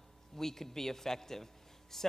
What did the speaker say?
we could be effective. So.